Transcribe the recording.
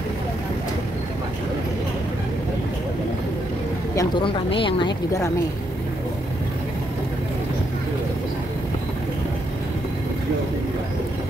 Yang turun rame, yang naik juga rame.